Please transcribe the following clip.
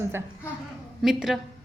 तुमचा मित्र.